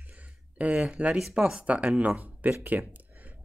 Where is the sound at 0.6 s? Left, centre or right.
Right.